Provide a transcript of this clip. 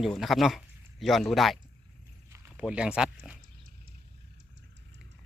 อยู่นะครับเนาะย้อนดูได้ ข้าวโพดเลี้ยงสัตว์